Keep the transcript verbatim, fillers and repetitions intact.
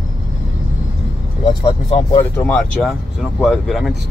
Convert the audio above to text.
Ragazzi, fatemi fare un po' la retromarcia, eh? Se no qua veramente.